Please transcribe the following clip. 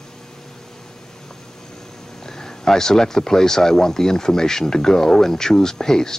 I select the place I want the information to go and choose Paste.